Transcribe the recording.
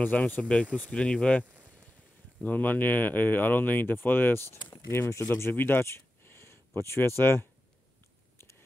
Oglądamy sobie kluski leniwe. Normalnie Alone in the Forest. Nie wiem, czy dobrze widać. Podświecę.